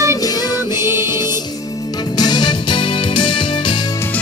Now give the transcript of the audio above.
You meet.